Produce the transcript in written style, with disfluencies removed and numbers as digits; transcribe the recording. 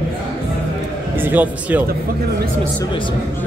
Is een groot verschil. What the fuck hebben mensen met Subway sandwich?